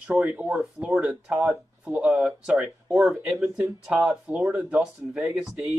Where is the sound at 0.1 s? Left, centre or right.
Centre.